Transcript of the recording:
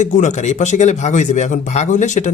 গুণ আকারে, এই পাশে গেলে ভাগ হয়ে যাবে। এখন ভাগ হলে সেটা।